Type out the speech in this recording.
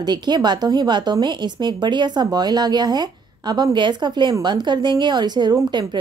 देखिए बातों ही बातों में इसमें एक बढ़िया सा बॉयल आ गया है। अब हम गैस का फ्लेम बंद कर देंगे और इसे रूम टेम्परेचर।